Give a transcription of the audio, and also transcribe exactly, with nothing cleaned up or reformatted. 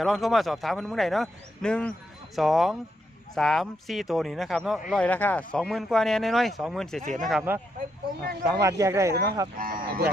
ลองโทรมาสอบถามมันเมื่อไหร่เนาะหนึ่งสองสามสี่ตัวนี้นะครับเนาะร้อยราคาสองหมื่นกว่าแน่น้อยๆสองหมื่นเศษๆนะครับเนาะ สามารถแยกได้เนาะครับแยก